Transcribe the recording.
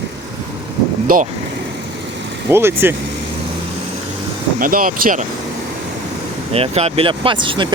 До вулиці Медова Печера, яка біля Пасічної.